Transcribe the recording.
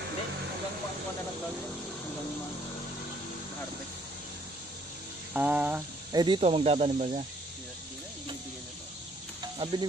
Hindi, hanggang makuha na lang daw yun. Hanggang ma-harvest. Ah, eh dito magtatanim ba siya? Hindi na, binibigay na to. Ah,